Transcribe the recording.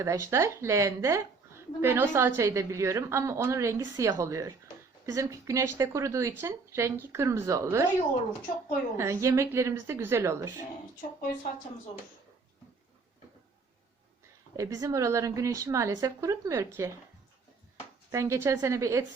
Arkadaşlar leğende ben o salçayı da biliyorum ama onun rengi siyah oluyor. Bizimki güneşte kuruduğu için rengi kırmızı olur. Koyu olur, çok koyu olur. Yemeklerimiz de güzel olur. Çok koyu salçamız olur. Bizim oraların güneşi maalesef kurutmuyor ki. Ben geçen sene bir et